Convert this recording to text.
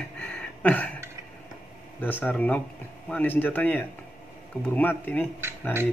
Dasar noob. Mana senjatanya ya? Keburu mati nih. Nah, ini.